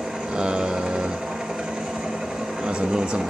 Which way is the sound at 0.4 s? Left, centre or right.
Centre.